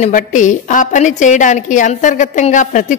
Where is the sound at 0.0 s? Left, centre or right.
Left.